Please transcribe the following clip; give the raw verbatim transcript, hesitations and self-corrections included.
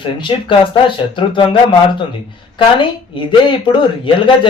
Friendship కాస్త శత్రుత్వంగా మారుతుంది. కానీ ఇదే ఇప్పుడు రియల్ గా.